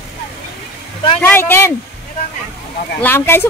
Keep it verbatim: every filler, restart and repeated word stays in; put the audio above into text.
Hey Ken, làm cây số.